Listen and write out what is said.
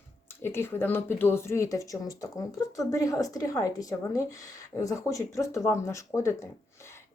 Яких ви давно підозрюєте в чомусь такому. Просто остерігайтеся, вони захочуть просто вам нашкодити.